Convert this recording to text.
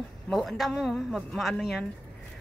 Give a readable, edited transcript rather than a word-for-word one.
Maano yan.